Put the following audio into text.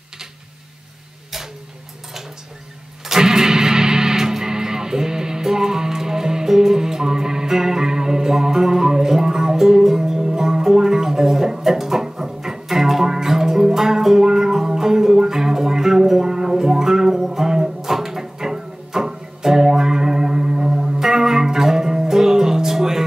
Oh,